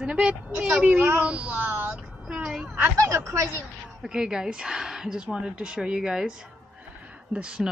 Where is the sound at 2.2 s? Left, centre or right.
Centre.